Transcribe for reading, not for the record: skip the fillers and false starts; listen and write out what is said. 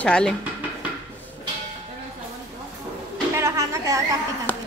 Chale. Pero ajá, no ha quedado tan picante.